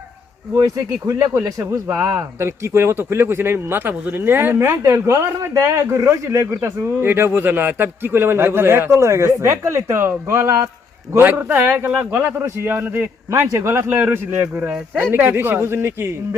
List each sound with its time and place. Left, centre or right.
0.6 s speech: right
1.3 s a man's voice: right